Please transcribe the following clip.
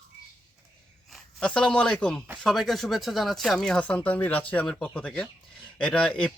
আসসালামু আলাইকুম, সবাইকে শুভেচ্ছা জানাচ্ছি। আমি হাসান তানভীর, রাজশাহী আমের পক্ষ থেকে। এটা